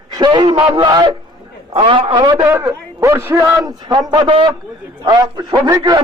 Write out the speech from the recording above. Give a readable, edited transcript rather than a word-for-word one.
সেই মামলায় আমাদের বর্ষিয়ান সম্পাদক শফিক।